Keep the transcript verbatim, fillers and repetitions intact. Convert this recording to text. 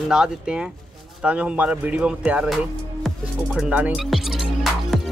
खंडा देते हैं ताकि हमारा बीड़ी बम तैयार रहे। इसको खंडाने।